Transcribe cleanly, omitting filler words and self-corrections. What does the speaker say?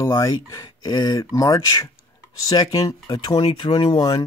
March 2nd of 2021.